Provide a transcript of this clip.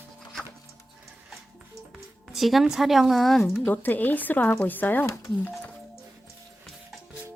지금 촬영은 노트 에이스로 하고 있어요.